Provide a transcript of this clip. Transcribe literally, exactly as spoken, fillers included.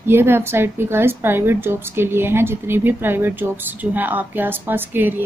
ये वेबसाइट भी guys private jobs के लिए हैं। जितनी भी प्राइवेट जॉब्स जो हैं आपके आसपास के एरिया।